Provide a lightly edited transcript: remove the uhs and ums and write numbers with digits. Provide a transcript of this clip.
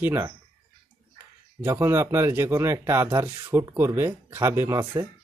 কি না। যখন আপনার যে কোনো একটা আধার শুট করবে, খাবে মাছে।